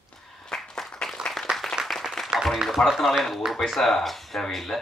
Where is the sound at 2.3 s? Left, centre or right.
Centre.